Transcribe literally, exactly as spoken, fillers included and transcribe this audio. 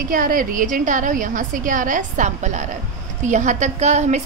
क्या आ रहा है, रिएजेंट आ रहा है, और यहाँ से क्या आ रहा है, सैंपल आ रहा है। तो यहाँ तक का हमें।